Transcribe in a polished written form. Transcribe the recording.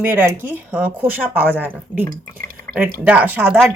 আর কি খোসা পাওয়া যায় না, ডিম মানে সাদা।